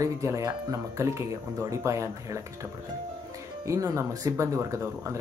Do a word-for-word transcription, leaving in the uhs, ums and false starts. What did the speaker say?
ವಿದ್ಯಾಲಯ ನಮ್ಮ ಕಲಿಕೆಗೆ ಒಂದು ಅಡಿಪಾಯ ಅಂತ ಹೇಳಕ್ಕೆ ಇಷ್ಟಪಡ್ತೀನಿ. ಇನ್ನು ನಮ್ಮ ಸಿಬ್ಬಂದಿ ವರ್ಗದವರು ಅಂದರೆ.